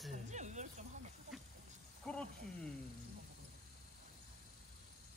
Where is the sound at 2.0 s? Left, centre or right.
Centre.